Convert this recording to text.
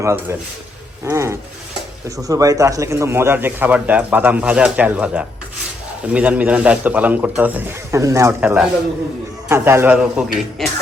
ভাজবেন। হ্যাঁ, তো শ্বশুর বাড়িতে আসলে কিন্তু মজার যে খাবারটা, বাদাম ভাজা আর চাল ভাজা। তো মিজান মিজানের দায়িত্ব পালন করতে আছে, নেও ঠেলা, চাল ভাজা কুকি।